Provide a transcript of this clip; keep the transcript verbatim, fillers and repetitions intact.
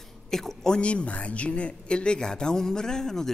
Ecco, ogni immagine è legata a un brano del